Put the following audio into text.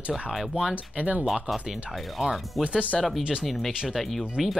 To how I want, and then lock off the entire arm. With this setup, you just need to make sure that you